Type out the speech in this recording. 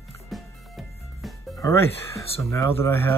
All right, so now that I